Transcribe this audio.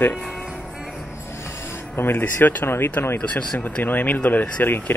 2018, nuevito, nuevito, 159 mil dólares. Si alguien quiere.